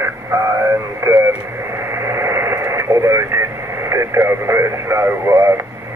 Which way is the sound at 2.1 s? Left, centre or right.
Right.